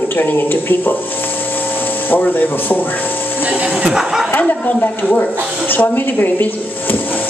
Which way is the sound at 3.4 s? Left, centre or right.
Right.